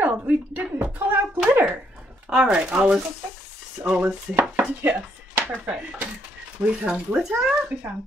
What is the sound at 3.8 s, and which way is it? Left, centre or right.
Dishes, right.